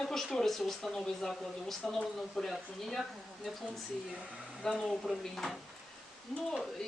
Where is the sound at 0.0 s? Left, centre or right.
Centre.